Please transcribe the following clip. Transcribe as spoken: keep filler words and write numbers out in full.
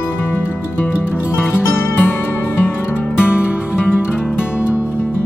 (no speech)